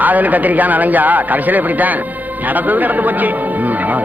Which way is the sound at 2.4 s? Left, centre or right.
Right.